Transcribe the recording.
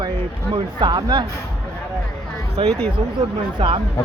ไป 13,000 นะ สถิติสูงสุด 13,000